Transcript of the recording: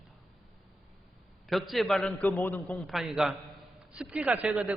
벽지에 바른 그 모든 곰팡이가 습기가 제거되고.